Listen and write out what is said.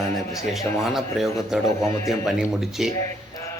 விசேஷமான பிரயோகத்தோட ஹோமத்தையும் பண்ணி முடித்து.